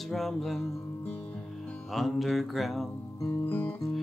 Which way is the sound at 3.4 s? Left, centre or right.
Left.